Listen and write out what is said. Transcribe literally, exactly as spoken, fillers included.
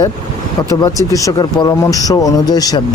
অথবা চিকিৎসকের পরামর্শ অনুযায়ী সেবন।